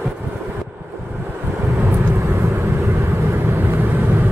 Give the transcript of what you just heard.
(no speech)